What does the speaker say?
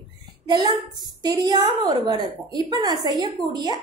இதெல்லாம் தெரியாம ஒரு வேர்டு இருக்கும். இப்போ நான் செய்யக்கூடிய